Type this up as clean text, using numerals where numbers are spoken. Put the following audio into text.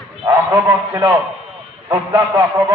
আক্রমণ ছিল, দুর্দান্ত আক্রমণ।